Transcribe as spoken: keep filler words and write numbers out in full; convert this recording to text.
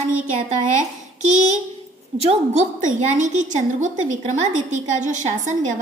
ये कहता है कि जो गुप्त यानी कि चंद्रगुप्त विक्रमादित्य का जो शासन व्यवस्था।